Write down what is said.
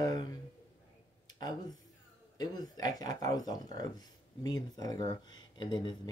It was actually, I thought it was the only girl. It was me and this other girl, and then this man.